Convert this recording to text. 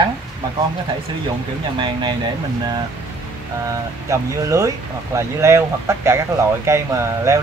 Bà con có thể sử dụng kiểu nhà màng này để mình trồng dưa lưới hoặc là dưa leo hoặc tất cả các loại cây mà leo.